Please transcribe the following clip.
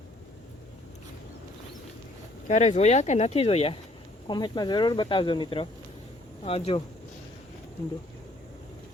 ક્યારે જોયા કે નથી જોયા, કોમેન્ટમાં જરૂર બતાવજો મિત્રો. આ જો.